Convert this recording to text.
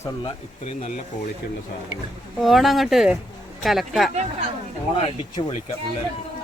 ഉള്ള ഇത്രയും നല്ല ക്വാളിറ്റി ഉള്ള സാധനങ്ങൾ. ഓണങ്ങോട്ട് കലക്ക. ഓണം അടിച്ചു പൊളിക്കാം പിള്ളേർക്ക്.